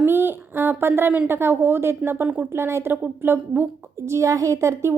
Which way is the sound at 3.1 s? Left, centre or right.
Right.